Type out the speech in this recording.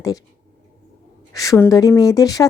সুন্দরী মেয়েদের সাথে।